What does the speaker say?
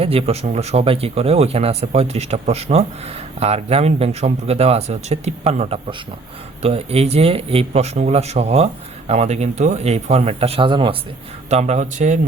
যে প্রশ্নগুলো সবাই কি করে, ওইখানে আছে 35টা প্রশ্ন। আর গ্রামীণ ব্যাংক সম্পর্কে দেওয়া আছে হচ্ছে 53টা প্রশ্ন। তো এই যে এই প্রশ্নগুলো সহ আমাদের কিন্তু এই ফরম্যাটটা সাজানো আছে। তো আমরা হচ্ছে